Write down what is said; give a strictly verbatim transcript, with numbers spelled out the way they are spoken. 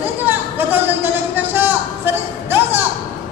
それではご登場いただきましょう。それどうぞ。